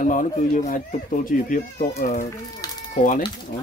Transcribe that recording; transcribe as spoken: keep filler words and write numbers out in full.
មកនោះគឺយើងអាចទប់ទល់ជីវភាពគ្រាន់នេះ។